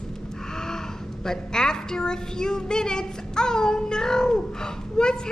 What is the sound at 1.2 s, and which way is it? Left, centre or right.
A woman's voice, centre.